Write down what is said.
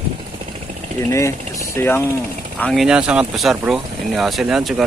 Ini siang anginnya sangat besar bro. Ini hasilnya juga.